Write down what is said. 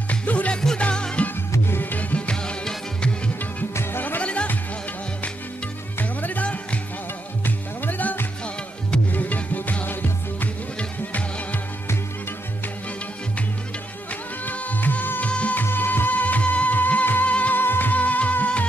नूरे खुदा।